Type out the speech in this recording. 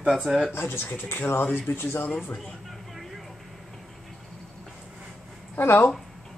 That's it. I just get to kill all these bitches all over again. Hello.